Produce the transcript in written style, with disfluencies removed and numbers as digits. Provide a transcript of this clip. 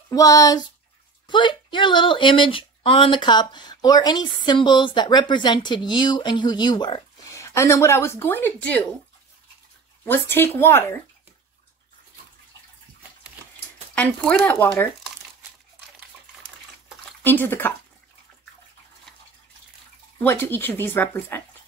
was put your little image on the cup or any symbols that represented you and who you were. And then what I was going to do was take water and pour that water into the cup. What do each of these represent?